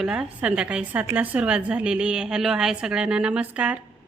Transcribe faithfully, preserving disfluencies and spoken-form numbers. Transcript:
संध्याकाळी सातला सुरुवात झालेली आहे. हॅलो, हाय सगळ्यांना नमस्कार.